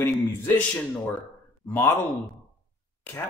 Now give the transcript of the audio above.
musician or model Cat.